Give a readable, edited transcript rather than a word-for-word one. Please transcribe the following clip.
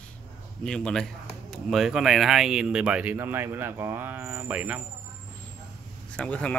Nhưng mà đây, mới con này là 2017 thì năm nay mới là có 7 năm. Sang bước sang năm.